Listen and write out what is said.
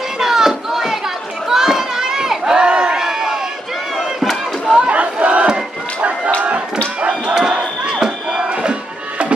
の声が聞こえない。